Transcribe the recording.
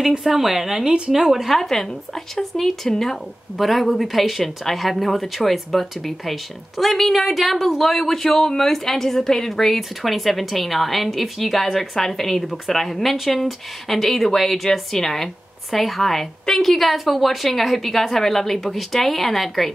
Somewhere, and I need to know what happens. I just need to know. But I will be patient. I have no other choice but to be patient. Let me know down below what your most anticipated reads for 2017 are, and if you guys are excited for any of the books that I have mentioned, and either way, just, you know, say hi. Thank you guys for watching. I hope you guys have a lovely bookish day and that great